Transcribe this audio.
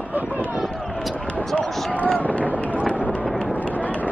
So sharp.